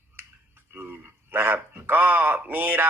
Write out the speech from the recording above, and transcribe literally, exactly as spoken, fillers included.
อืมนะครับ ก็มีดา